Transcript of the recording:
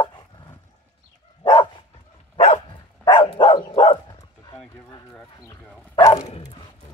So kind of give her direction to go.